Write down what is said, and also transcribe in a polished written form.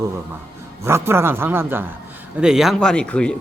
막 우락부락한 상남자야. 근데 이 양반이 그